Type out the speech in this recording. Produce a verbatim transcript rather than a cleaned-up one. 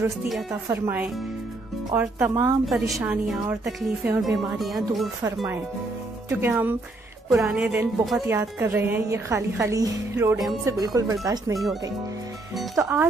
तंदुरुस्ती अता फ़रमाएँ और तमाम परेशानियाँ और तकलीफ़ें और बीमारियाँ दूर फ़रमाएँ, क्योंकि हम पुराने दिन बहुत याद कर रहे हैं। ये खाली खाली रोड हमसे बिल्कुल बर्दाश्त नहीं हो रही। तो आज।